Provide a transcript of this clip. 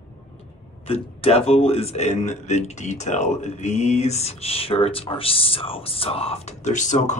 The devil is in the detail. These shirts are so soft. They're so